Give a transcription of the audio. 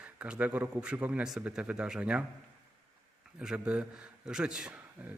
Każdego roku przypominać sobie te wydarzenia, żeby żyć.